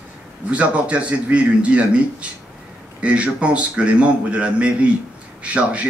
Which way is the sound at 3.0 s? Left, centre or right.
Centre.